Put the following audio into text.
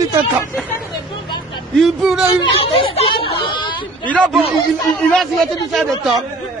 You talk. You put You don't You not see what this side they talk.